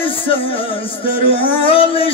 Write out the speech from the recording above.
ساز تروال.